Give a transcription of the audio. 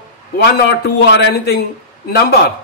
1 or 2 or anything number.